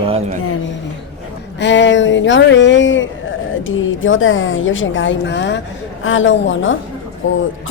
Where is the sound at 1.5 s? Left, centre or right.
Left.